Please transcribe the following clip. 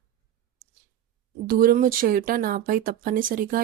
దూరము చేయుట నాపై తప్పనిసరిగా.